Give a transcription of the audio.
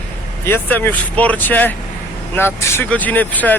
Jestem już w porcie na 3 godziny przed.